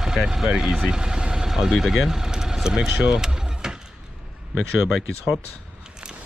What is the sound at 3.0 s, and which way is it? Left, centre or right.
Vehicle, centre.